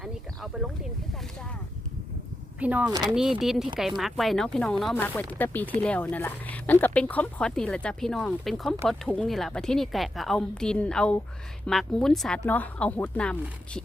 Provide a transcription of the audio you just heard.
อันนี้ก็เอาไปลงดินคือกันจ้า พี่น้อง อันนี้ดินที่ไก่หมักไว้เนาะพี่น้องเนาะหมักไว้ตั้งแต่ปีที่แล้วนั่นแหละมันก็เป็น compost นี่แหละจ้ะพี่น้องเป็น compost ถุงนี่แหละบัดที่นี่ไก่ก็เอาดินเอาหมักมูลสัตว์เนาะเอาหดน้ำขี้